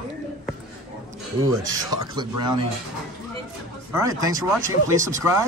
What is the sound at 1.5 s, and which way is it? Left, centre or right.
Speech, centre.